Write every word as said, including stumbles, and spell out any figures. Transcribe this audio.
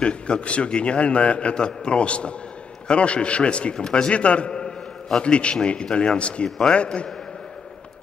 Как все гениальное, это просто. Хороший шведский композитор, отличные итальянские поэты.